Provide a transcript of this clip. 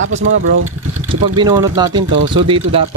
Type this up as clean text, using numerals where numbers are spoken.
Tapos mga bro, so pag binunot natin to, so dito dapat.